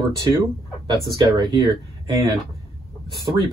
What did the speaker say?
Over 2, that's this guy right here, and 3